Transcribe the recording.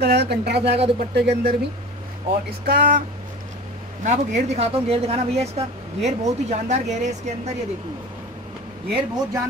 Colour का contrast आएगा दुपट्टे के अंदर भी। और इसका मैं आपको घेर दिखाता हूँ, घेर दिखाना भैया, इसका घेर बहुत ही जानदार घेर है इसके अंदर। ये देखिए घेर बहुत जानदार।